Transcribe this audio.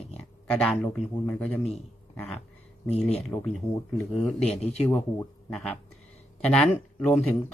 เงี้ยกระดานโรบินฮูดมันก็จะมีนะครับ มีเหรียญโรบินฮูดหรือเหรียญที่ชื่อว่าฮูดนะครับ ฉะนั้นรวมถึง